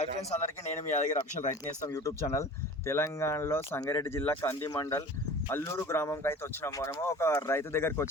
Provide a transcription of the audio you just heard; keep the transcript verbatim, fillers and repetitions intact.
Hi friends, అందరికీ నేను మీ Yadagiri official రైతు నేస్తం యూట్యూబ్ ఛానల్. తెలంగాణలో సంగారెడ్డి జిల్లా కంది మండల్ అల్లూరు గ్రామంకి అయితే వచ్చినాము. మనము ఒక రైతు దగ్గరికి.